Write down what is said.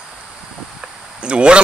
What I'm